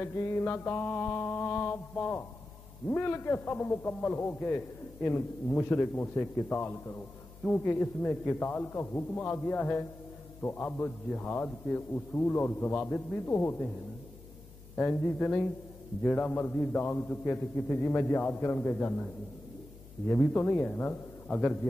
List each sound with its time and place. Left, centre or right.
0.0 s a man's voice: left
14.8 s a man's voice: left
20.1 s a man's voice: left
21.3 s a man's voice: centre